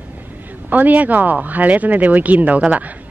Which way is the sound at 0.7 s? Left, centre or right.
Right.